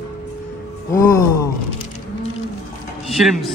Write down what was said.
Shrimps.